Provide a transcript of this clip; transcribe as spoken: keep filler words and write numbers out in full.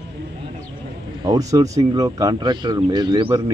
అవుట్సోర్సింగ్లో contractor లేబర్ని.